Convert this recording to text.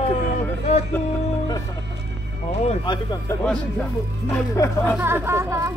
아유, 감사합니다.